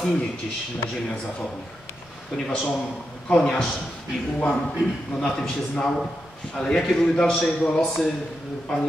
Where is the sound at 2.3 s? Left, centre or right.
Centre.